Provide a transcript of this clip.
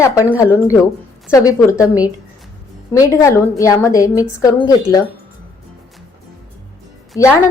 आपण घालून घेऊ चवीपुरतं मीठ. मीठ घालून यामध्ये मिक्स करून घेतलं. यानंतर.